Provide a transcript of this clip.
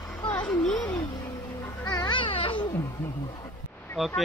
Kok sendiri? Oke.